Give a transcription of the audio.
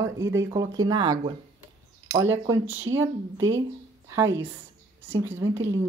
E daí coloquei na água. Olha a quantia de raiz, simplesmente lindo.